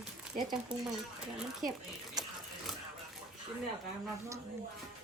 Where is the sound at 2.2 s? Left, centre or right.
Centre.